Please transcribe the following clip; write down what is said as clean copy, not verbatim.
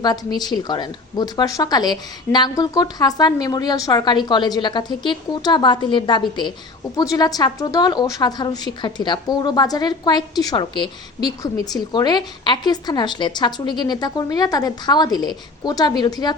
প্রতিবাদ মিছিল করেন। বুধবার সকালে নাঙ্গলকোট হাসান মেমোরিয়াল সরকারি কলেজ এলাকা থেকে কোটা বাতিলের দাবিতে উপজেলা ছাত্রদল ও সাধারণ শিক্ষার্থীরা পৌর বাজারের কয়েকটি সড়কে বিক্ষোভ মিছিল করে একই স্থানে আসলে ছাত্রলীগের নেতাকর্মীরা তাদের ধাওয়া দিলে কোটা বিরোধীরা।